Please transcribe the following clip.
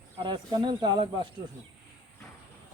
আর এসকানেল টাকা লাগবে 800।